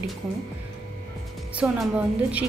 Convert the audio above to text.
பிடிக்கும். ஸோ நம்ம வந்து